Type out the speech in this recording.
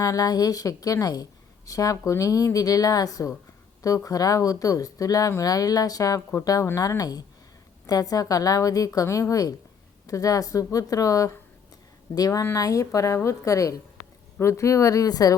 म्हणाला, हे शक्य नाही. शाप कोणीही दिलेला असो, तो खरा होतोच. तुला मिळालेला शाप खोटा होणार नाही. त्याचा कालावधी कमी होईल. तुझा सुपुत्र देवांनाही पराभूत करेल. पृथ्वीवरील सर्व.